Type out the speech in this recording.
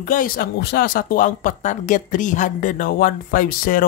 Guys, ang usa sa tuang patarget 300 na 150.